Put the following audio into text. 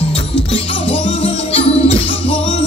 เอาพอ เอาพอ